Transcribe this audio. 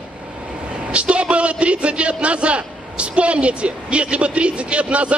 Что было 30 лет назад? Вспомните, если бы 30 лет назад